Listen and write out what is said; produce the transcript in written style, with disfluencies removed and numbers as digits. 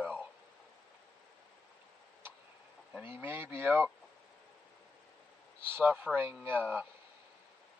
And he may be out suffering.